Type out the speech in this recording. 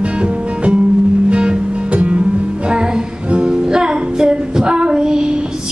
Well, let the poets.